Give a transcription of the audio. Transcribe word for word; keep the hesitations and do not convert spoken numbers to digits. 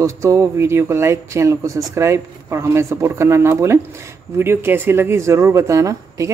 दोस्तों वीडियो को like, channel को सब्सक्राइब और हमें सपोर्ट करना ना भूलें। वीडियो कैसी लगी ज़रूर बताना, ठीक है।